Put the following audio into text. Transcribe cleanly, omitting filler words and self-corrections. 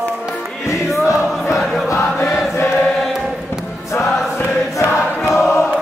I znowu zwariowany dzień, czas życia.